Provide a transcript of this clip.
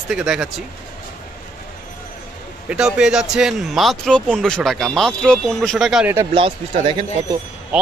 থেকে দেখাচ্ছি, এটাও পেয়ে যাচ্ছেন মাত্র 1500 টাকা, মাত্র 1500 টাকা। আর এটা ব্লাউজ পিসটা দেখেন কত।